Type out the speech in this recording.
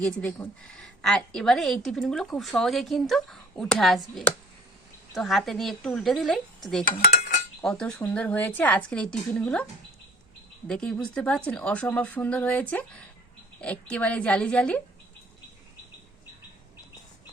গিয়েছে দেখুন। আর এবারে এই টিফিনগুলো খুব সহজেই কিন্তু উঠে আসবে। তো হাতে নিয়ে একটু উল্টে দিলেই তো দেখুন কত সুন্দর হয়েছে আজকের এই টিফিনগুলো। দেখেই বুঝতে পারছেন অসম্ভব সুন্দর হয়েছে, একেবারে জালি জালি।